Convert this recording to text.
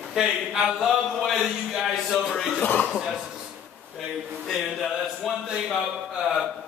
Okay, I love the way that you guys celebrate your successes. Okay, and that's one thing about